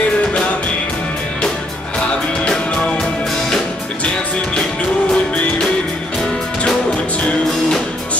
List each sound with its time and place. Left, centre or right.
2.0 s music: left
5.1 s music: left